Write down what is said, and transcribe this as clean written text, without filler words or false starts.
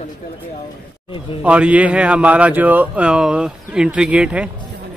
और ये है हमारा जो एंट्री गेट है।